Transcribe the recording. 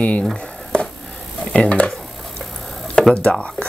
In the dock.